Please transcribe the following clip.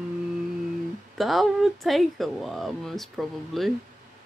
That would take a while, most probably.